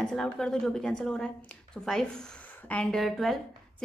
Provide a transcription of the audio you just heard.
Cancel out कर दो जो भी कैंसिल हो रहा है। सो 5 and 12।